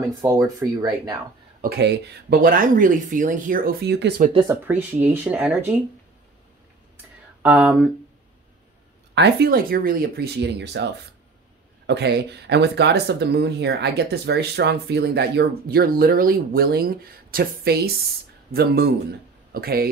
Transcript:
Forward for you right now, okay? But what I'm really feeling here, Ophiucus, with this appreciation energy, I feel like you're really appreciating yourself, okay? And with Goddess of the Moon here, I get this very strong feeling that you're literally willing to face the moon, okay?